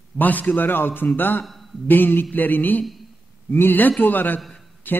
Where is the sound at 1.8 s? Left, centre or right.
Left.